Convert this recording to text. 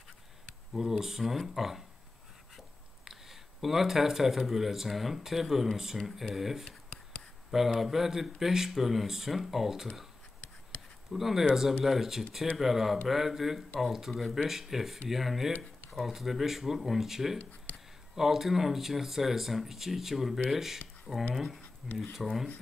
Vurulsun A. Bunları tərəf-tərəfə böləcəm. T bölünsün F bərabərdir 5 bölünsün 6. Buradan da yaza bilərik ki, T bərabərdir 6-da 5 F, yəni 6-da 5 vur 12. 6 ilə 12-ni ixtisar etsəm 2, 2 vur 5, 10 Newton.